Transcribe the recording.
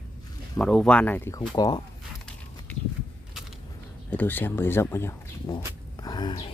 Mặt oval này thì không có. Để tôi xem bề rộng bao nhiêu. 1, 2.